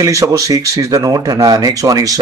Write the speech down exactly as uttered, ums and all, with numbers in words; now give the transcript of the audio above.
Suppose six is the node, and uh, next one is.